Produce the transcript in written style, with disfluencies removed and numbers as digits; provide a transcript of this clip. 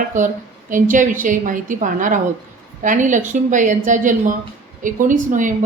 यांच्याविषयी माहिती पाहणार आहोत. राणी लक्ष्मीबाई यांचा जन्म 19 नोव्हेंबर.